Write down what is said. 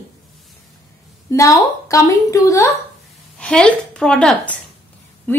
Now coming to the health products. We